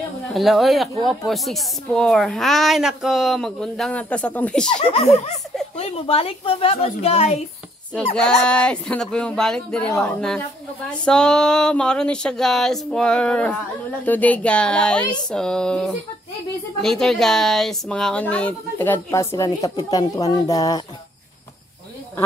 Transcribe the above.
Hala, oy, ako 464. Hi, nako, magundang na ta sa itong mission. Uy, mabalik pa ba ako, guys? So guys, na po yung balik diri wa na. So, maoro ni siya guys for today guys. So, later guys, mga oni tagad pa sila ni Kapitan Tuanda.